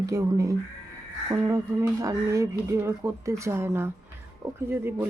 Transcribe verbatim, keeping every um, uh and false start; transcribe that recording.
কেউ নেই কোনো রকমে। আর মেয়ে ভিডিও করতে চায় না, ওকে যদি বলি।